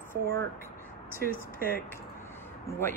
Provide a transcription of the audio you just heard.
Fork, toothpick, and what